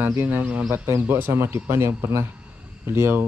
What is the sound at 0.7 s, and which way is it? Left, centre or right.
Speech, right.